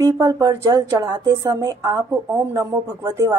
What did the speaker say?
People पर जल चढ़ाते समय आप ओम नमो भगवते।